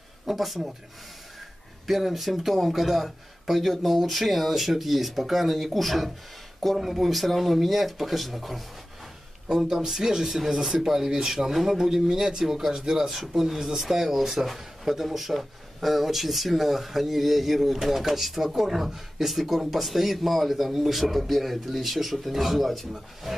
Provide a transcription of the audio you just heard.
Ну, посмотрим. Первым симптомом, когда пойдет на улучшение, она начнет есть. Пока она не кушает, корм мы будем все равно менять. Покажи на корм. Он там свежий сегодня засыпали вечером, но мы будем менять его каждый раз, чтобы он не застаивался, потому что очень сильно они реагируют на качество корма. Если корм постоит, мало ли там мыши побегает или еще что-то нежелательно.